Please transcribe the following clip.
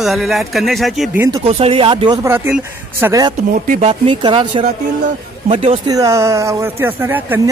झालेल्या आहेत. कन्याशाळेची भिंत कोसळली. आज दिवसभरातील सगळ्यात मोठी बातमी कराड शहरातील मध्यवस्ती वस्ती असणाऱ्या कन्या.